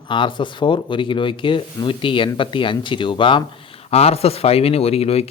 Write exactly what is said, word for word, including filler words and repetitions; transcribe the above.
R S S four ഒരു കിലോയ്ക്ക് നൂറ്റി എൺപത്തി അഞ്ച് രൂപ. R S S ഫൈവിന് ഒരു കിലോയ്ക്ക്.